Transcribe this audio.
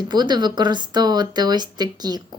Буду використовувати ось такі.